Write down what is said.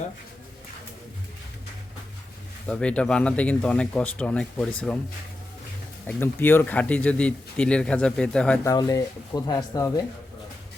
তবে এটা বানাতে কিন্তু অনেক কষ্ট, অনেক পরিশ্রম। একদম পিওর খাঁটি যদি তিলের খাজা পেতে হয় তাহলে কোথায় আসতে হবে?